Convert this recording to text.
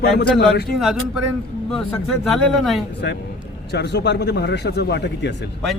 त्यांचं लॉन्चिंग अजूनपर्यंत सक्सेस झालेलं नाही. साहेब, 400 पारमध्ये महाराष्ट्राचा वाटा किती असेल?